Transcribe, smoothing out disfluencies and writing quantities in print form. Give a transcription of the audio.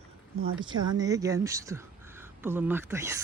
Malikaneye gelmişti bulunmaktayız.